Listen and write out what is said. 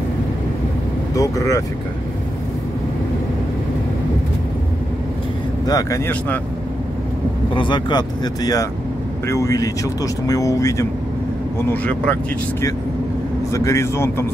До графика. Да, конечно, про закат это я преувеличил, то, что мы его увидим. Он уже практически за горизонтом.